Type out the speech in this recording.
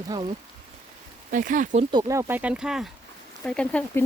เฮา ไปค่ะ ฝนตกแล้วไปกันค่ะ ไปกันค่ะพี่